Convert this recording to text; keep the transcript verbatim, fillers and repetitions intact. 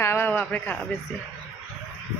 ખાવા, હવે આપણે ખાવા બેસીએ.